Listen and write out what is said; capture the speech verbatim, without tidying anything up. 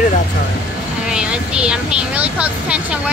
That time. All right, let's see. I'm paying really close attention. Where